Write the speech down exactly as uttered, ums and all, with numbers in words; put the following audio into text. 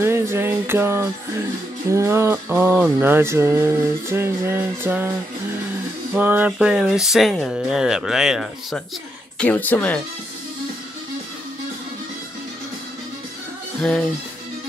All night, wanna play me sing later. Give it to me. Hey.